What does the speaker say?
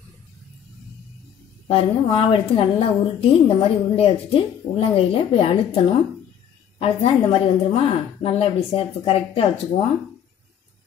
பாருங்கள், மாவு எடுத்து நல்லா உருட்டி இந்த மாதிரி உருண்டையாக வச்சுட்டு உள்ளங்கையில் இப்படி அழுத்தணும். அழுத்தினா இந்த மாதிரி வந்துடுமா. நல்லா இப்படி சேப்பு கரெக்டாக வச்சுக்குவோம்.